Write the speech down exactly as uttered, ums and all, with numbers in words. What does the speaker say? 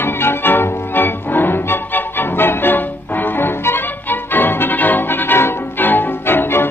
(no speech)